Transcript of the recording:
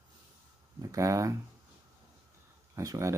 Maka langsung ada.